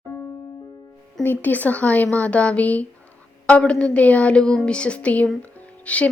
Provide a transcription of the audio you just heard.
നിത്യസഹായ മാതാവേ, അവിടുന്ന് ദയാലുവും വിശ്വസ്തയും.